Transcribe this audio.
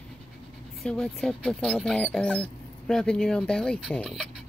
So what's up with all that, rubbing your own belly thing?